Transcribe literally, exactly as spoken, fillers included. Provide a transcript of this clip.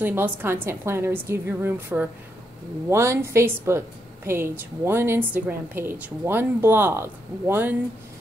Most content planners give you room for one Facebook page, one Instagram page, one blog, one.